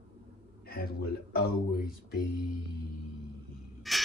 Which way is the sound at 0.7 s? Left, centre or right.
Left.